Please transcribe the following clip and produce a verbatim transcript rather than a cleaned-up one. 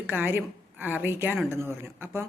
കാര്യം അറിയിക്കാനുണ്ടെന്ന് പറഞ്ഞു. അപ്പം.